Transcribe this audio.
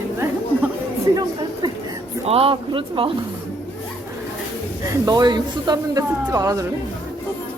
수영 갈 때. 아, 그러지 마. 너의 육수 담는데 쓰지 말아줄래?